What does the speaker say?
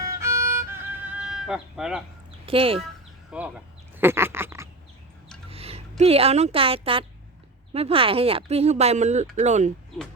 ไป ไปละ โอเค ปอก่ะ ปี้เอาน้องกายตัดไม้ไผ่หื้ออะ ปี้หื้อใบมันหล่น